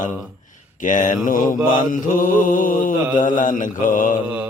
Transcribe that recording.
কেন বান্ধ দালান ঘর?